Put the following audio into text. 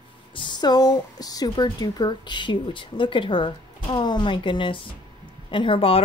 So super duper cute. Look at her. Oh my goodness. And her bottle.